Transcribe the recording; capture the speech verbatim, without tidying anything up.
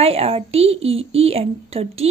I R T E E N thirteen.